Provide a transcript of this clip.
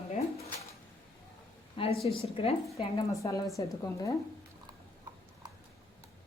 அரைச்சி வச்சுருக்கிற தேங்காய் மசாலாவை சேர்த்துக்கோங்க.